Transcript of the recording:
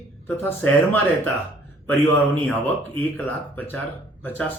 તથા શહેરમાં રહેતા પરિવારોની આવક 1,50,000.